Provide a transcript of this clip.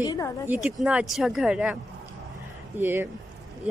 ये कितना अच्छा घर है ये।